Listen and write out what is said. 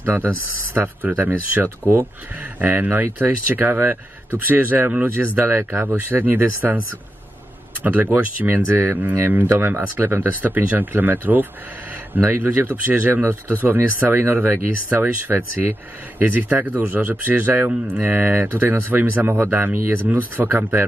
No, ten staw, który tam jest w środku. No i to jest ciekawe, tu przyjeżdżają ludzie z daleka, bo średni dystans odległości między domem a sklepem to jest 150 km. No i ludzie tu przyjeżdżają, no, dosłownie z całej Norwegii, z całej Szwecji. Jest ich tak dużo, że przyjeżdżają tutaj, no, swoimi samochodami, jest mnóstwo kamperów.